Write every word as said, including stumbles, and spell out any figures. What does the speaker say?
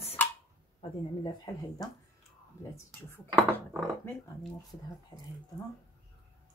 غادي نعملها بحال هيدا، بلاتي تشوفوا كيفاش غادي نعمل. غادي نرفدها بحال هيدا.